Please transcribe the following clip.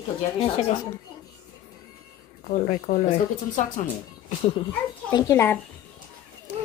Do you have your socks Ayan siya, guys. On? Color, color. Let's go get some socks on you. Thank you, love.